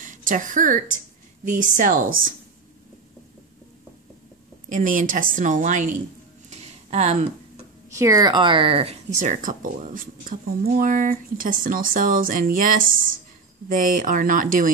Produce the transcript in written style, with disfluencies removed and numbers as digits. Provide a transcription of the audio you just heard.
To hurt these cells in the intestinal lining. These are a couple more intestinal cells, and yes, they are not doing